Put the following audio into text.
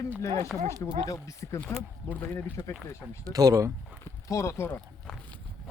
Kimle yaşamıştı bu bir de bir sıkıntı? Burada yine bir köpekle yaşamıştı. Toro. Toro.